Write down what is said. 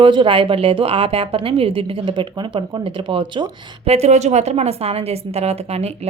రోజు రాయబడలేదు. ఆ పేపర్ని మీరు దిండు కింద పెట్టుకొని పనుకొని నిద్రపోవచ్చు. ప్రతిరోజు మాత్రం మనం స్నానం చేసిన తర్వాత కానీ.